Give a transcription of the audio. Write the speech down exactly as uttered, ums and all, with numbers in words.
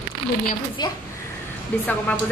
ধুনীয়া ভুজিয়া, Vishwakarma Puja.